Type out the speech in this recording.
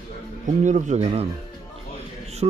북유럽 쪽에는 술.